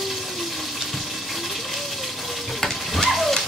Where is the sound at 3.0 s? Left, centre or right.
Centre.